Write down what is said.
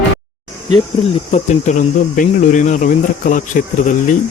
April 28ರಂದು ಬೆಂಗಳೂರಿನ ರವೀಂದ್ರ ಕಲಾಕ್ಷೇತ್ರದಲ್ಲಿ.